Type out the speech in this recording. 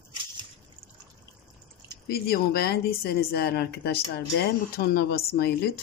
Videomu beğendiyseniz eğer arkadaşlar beğen butonuna basmayı lütfen.